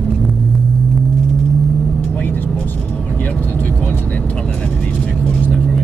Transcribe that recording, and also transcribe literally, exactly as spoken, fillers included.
Wide as possible over here to the two cones and then turning into these two cones now for.